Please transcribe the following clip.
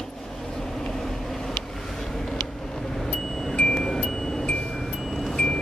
(no speech)